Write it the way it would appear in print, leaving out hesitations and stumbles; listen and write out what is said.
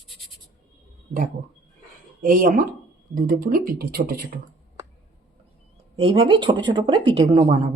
দেখো, এই আমার দুধে পুলি পিঠে ছোটো ছোটো, এইভাবেই ছোটো ছোটো করে পিঠেগুলো বানাবো।